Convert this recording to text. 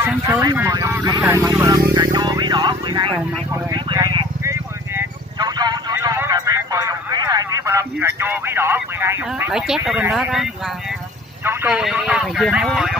Sáng sớm mặt trời mọc rồi, mặt trời mọc rồi. Đó, bãi chét ở bên đó đó là cái dưa hấu.